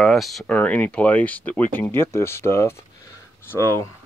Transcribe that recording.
Us or any place that we can get this stuff. So.